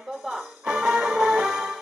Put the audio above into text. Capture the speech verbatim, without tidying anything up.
Baba.